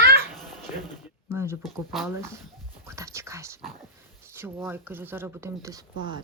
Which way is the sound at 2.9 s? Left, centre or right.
Centre.